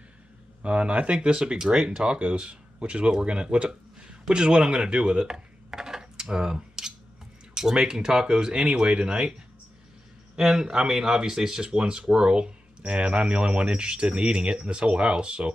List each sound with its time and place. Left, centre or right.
0.6 s speech: right
10.3 s speech: centre